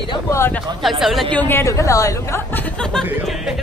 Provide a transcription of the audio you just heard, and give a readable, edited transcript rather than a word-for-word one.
Đó quên rồi. Thật sự là chưa nghe được cái lời luôn đó.